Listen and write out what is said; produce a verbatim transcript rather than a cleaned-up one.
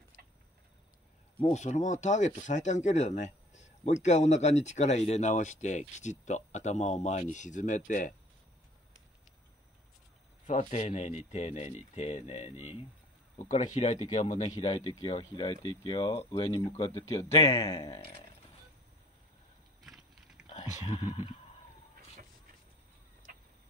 もうそのままターゲット最短距離だね。もう一回お腹に力入れ直して、きちっと頭を前に沈めて、さあ丁寧に丁寧に丁寧に。ここから開いていくよ、胸開いていくよ、開いていくよ。上に向かって手をデーン。